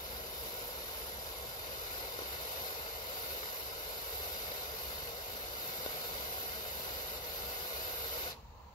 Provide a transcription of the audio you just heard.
(no speech)